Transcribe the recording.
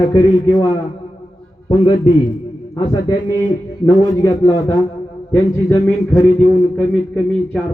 करील किंवा पंगत देईल असा त्यांनी नवस घेतला होता. त्यांची जमीन खरेदी होऊन कमीत कमी 4.